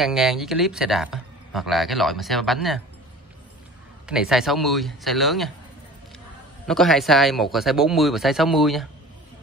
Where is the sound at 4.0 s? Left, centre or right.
Centre.